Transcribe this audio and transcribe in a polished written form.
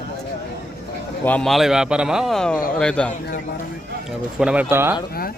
మాల వ్యాపారమా, raita? Phone number చెప్తావా?